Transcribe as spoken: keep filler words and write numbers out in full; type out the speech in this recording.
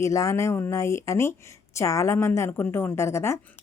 ఇలానే ఉన్నాయి అని చాలామంది అనుకుంటూ ఉంటారు కదా.